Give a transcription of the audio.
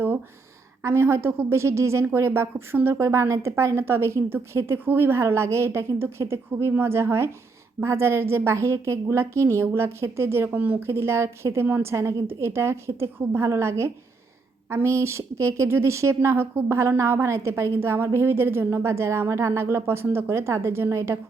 তো আমি হয়তো খুব বেশি ডিজাইন করে বা খুব সুন্দর করে বানাতে পারি না, তবে কিন্তু খেতে খুবই ভালো লাগে। এটা কিন্তু খেতে খুবই মজা হয়। বাজারের যে বাহিরের কেকগুলো কিনি ওগুলা খেতে যেরকম মুখে দিলে আর খেতে মন চায় না, কিন্তু এটা খেতে খুব ভালো লাগে। আমি কেকের যদি শেপ না হয় খুব ভালো নাও বানাইতে পারি, কিন্তু আমার বেবিদের জন্য বা যারা আমার রান্নাগুলো পছন্দ করে তাদের জন্য এটা।